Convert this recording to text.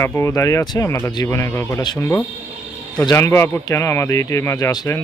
আপু দাঁড়িয়ে আছে, আমরা তার জীবনের গল্পটা শুনবো। তো জানবো আপু কেন আমাদের ইউটিউবের মাঝে আসলেন,